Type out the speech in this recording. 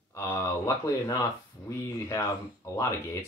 Luckily enough, we have a lot of gates.